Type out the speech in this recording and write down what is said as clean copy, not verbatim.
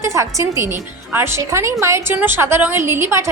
থাকছেন তিনি। আর সেখানেই মায়ের জন্য সাদা রঙের লিলি।